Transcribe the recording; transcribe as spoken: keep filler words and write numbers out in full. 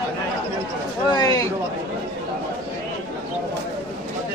ওই।